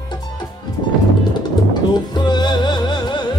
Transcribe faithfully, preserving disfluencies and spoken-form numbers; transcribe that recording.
Tu fe.